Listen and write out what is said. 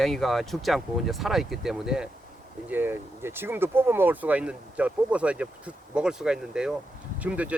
냉이가 죽지 않고 이제 살아 있기 때문에 이제 지금도 뽑아 먹을 수가 있는, 뽑아서 이제 먹을 수가 있는데요. 지금도 이제.